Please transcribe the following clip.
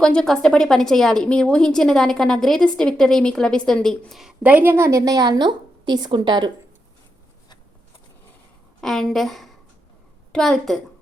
కొంచెం కష్టపడి పనిచేయాలి. మీరు ఊహించిన దానికన్నా గ్రేటెస్ట్ విక్టరీ మీకు లభిస్తుంది. ధైర్యంగా నిర్ణయాలను తీసుకుంటారు. And 12th.